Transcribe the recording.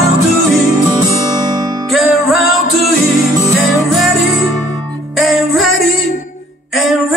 To it, get round to it, and ready, and ready, and ready.